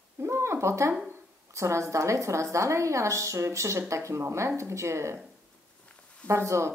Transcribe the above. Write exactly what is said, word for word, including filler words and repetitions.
No a potem coraz dalej, coraz dalej, aż przyszedł taki moment, gdzie bardzo